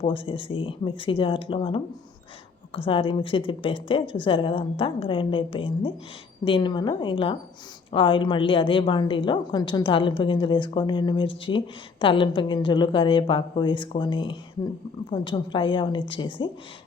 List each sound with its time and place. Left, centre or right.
0.0 s a woman's voice: left